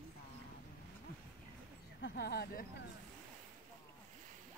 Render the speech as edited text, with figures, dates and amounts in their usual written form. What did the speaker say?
Schade.